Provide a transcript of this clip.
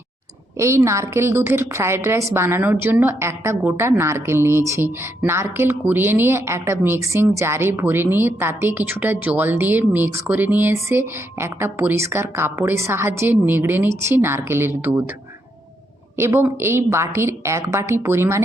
এই নারকেল দুধের ফ্রায়েড রাইস বানানোর জন্য একটা গোটা নারকেল নিয়েছি। নারকেল কুড়িয়ে নিয়ে একটা মিক্সিং জারে ভরে নিয়ে তাতে কিছুটা জল দিয়ে মিক্স করে নিয়ে এসে একটা পরিষ্কার কাপড়ের সাহায্যে নিগড়ে নিচ্ছি নারকেলের দুধ। এবং এই বাটির এক বাটি পরিমাণে।